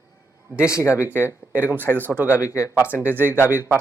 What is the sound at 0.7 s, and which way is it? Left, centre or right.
Speech, left.